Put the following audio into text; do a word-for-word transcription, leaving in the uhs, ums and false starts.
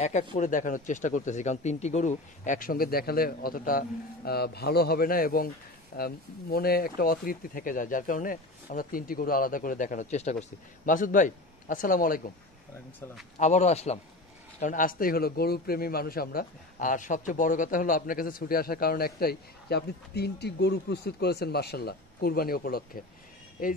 এক এক করে দেখানোর চেষ্টা করতেছি, কারণ তিনটি গরু একসঙ্গে দেখালে অতটা ভালো হবে না এবং মনে একটা অতৃপ্তি থেকে যায়, যার কারণে আমরা তিনটি গরু আলাদা করে দেখানোর চেষ্টা করছি। মাসুদ ভাই, আসসালামু আলাইকুম। ওয়ালাইকুম সালাম। আবারও আসলাম, কারণ আসতেই হলো, গরু প্রেমী মানুষ আমরা। আর সবচেয়ে বড় কথা হলো আপনার কাছে ছুটে আসার কারণ একটাই, যে আপনি তিনটি গরু প্রস্তুত করেছেন মাশাআল্লাহ কুরবানি উপলক্ষে। এই।